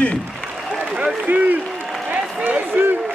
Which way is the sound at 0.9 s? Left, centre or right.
Right.